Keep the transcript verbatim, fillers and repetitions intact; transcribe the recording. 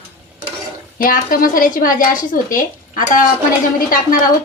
हे अक्का मसाल्याची भाजी अशीच होते. आता आपण याच्यामध्ये टाकणार आहोत.